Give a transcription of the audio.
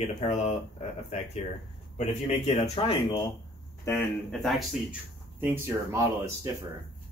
Get a parallel effect here. But if you make it a triangle, then it actually thinks your model is stiffer.